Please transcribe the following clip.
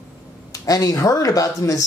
And he heard about the